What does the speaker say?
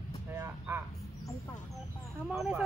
Saya A. Alpa. Among.